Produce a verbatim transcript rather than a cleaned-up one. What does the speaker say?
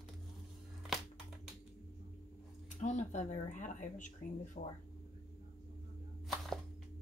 I don't know if I've ever had Irish cream before.